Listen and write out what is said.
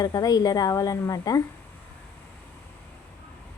కదా, ఇలా రావాలన్నమాట.